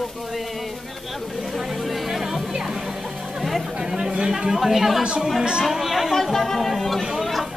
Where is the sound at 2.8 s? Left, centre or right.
Centre.